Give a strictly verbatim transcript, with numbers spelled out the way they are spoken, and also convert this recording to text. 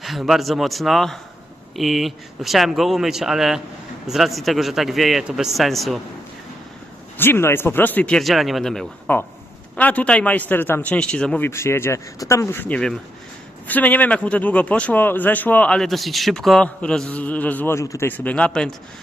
Bardzo mocno i chciałem go umyć, ale z racji tego, że tak wieje, to bez sensu. Zimno jest po prostu i pierdziela nie będę mył. O. A tutaj majster tam części zamówi, przyjedzie. To tam, nie wiem. W sumie nie wiem, jak mu to długo poszło, zeszło, ale dosyć szybko roz, rozłożył tutaj sobie napęd.